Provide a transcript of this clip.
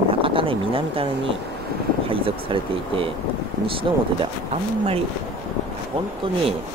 中種南種に配属されていて、西之表ではあんまり本当に。